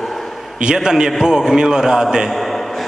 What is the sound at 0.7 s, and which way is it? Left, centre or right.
A man's voice, centre.